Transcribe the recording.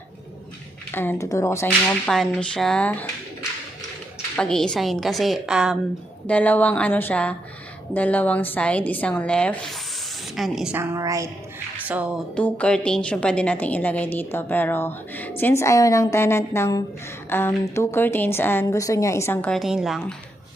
And tuturo ko sa inyo kung paano siya pag-iisahin. Kasi dalawang ano siya, dalawang side, isang left and isang right. So, two curtains yung pwede natin ilagay dito. Pero, since ayaw ng tenant ng two curtains and gusto niya isang curtain lang,